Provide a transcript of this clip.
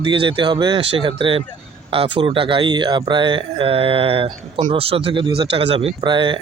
দিয়ে যেতে হবে, সেক্ষেত্রে পুরো টাকাই প্রায় 1500 থেকে 2000 টাকা যাবে প্রায়।